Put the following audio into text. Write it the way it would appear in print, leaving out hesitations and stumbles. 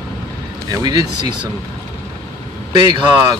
And we did see some big hog.